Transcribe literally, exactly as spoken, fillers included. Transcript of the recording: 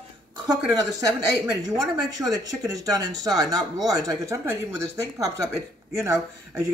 Cook it another seven, eight minutes. You want to make sure the chicken is done inside, not raw inside, because sometimes even when this thing pops up, it's, you know, as you